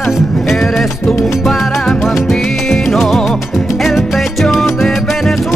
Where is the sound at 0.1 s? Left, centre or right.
Centre.